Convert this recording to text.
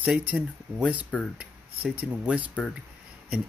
Satan whispered in